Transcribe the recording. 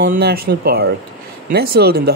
National Park. Nestled in the